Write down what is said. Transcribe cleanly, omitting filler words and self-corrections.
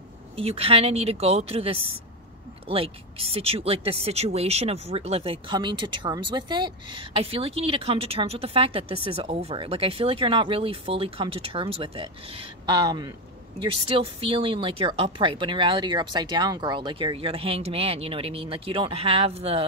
You kind of need to go through this like the situation of like coming to terms with it. I feel like you need to come to terms with the fact that this is over. Like, I feel like you're not really fully come to terms with it. You're still feeling like you're upright, but in reality you're upside down, girl. Like you're the hanged man, you know what I mean? Like you don't have the